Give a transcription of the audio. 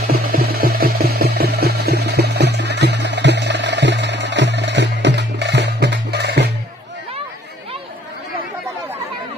(no speech)